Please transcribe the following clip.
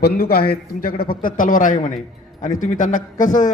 बंदूक आहेत, तुमच्याकडे फक्त तलवार आहे म्हणे, आणि तुम्ही त्यांना कसं